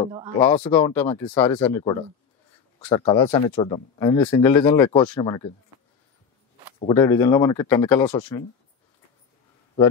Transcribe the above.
క్లాస్గా ఉంటాయి మనకి సారీస్ అన్ని కూడా. ఒకసారి కలర్స్ అన్ని చూద్దాం. అన్ని సింగిల్ డిజైన్లో ఎక్కువ వచ్చినాయి మనకి. ఒకటే డిజైన్లో మనకి 10 కలర్స్ వచ్చినాయి.